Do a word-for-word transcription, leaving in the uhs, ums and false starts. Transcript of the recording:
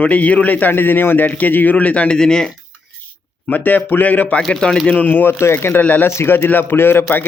ನೋಡಿ, ಈರುಳ್ಳಿ ತಗೊಂಡಿದ್ದೀನಿ, ಒಂದು ಎರಡು ಕೆ ಜಿ ಈರುಳ್ಳಿ ತಗೊಂಡಿದ್ದೀನಿ. ಮತ್ತು ಪುಳಿಯೋಗರೆ ಪ್ಯಾಕೆಟ್ ತೊಗೊಂಡಿದ್ದೀನಿ ಒಂದು ಮೂವತ್ತು, ಯಾಕೆಂದ್ರೆ ಅಲ್ಲೆಲ್ಲ ಸಿಗೋದಿಲ್ಲ ಪುಳಿಯೋಗರೆ ಪ್ಯಾಕೆಟ್.